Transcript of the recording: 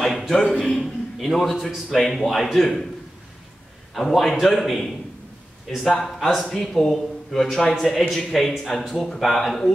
I don't mean in order to explain what I do. And what I don't mean is that as people who are trying to educate and talk about and